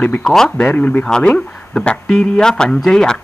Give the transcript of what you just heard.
Because there you will be having the bacteria, fungi,